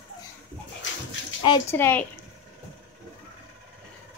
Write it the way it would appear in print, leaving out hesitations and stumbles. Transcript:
Af træ.